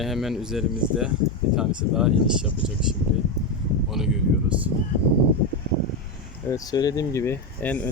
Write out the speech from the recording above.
Hemen üzerimizde bir tanesi daha iniş yapacak şimdi. Onu görüyoruz. Evet, söylediğim gibi en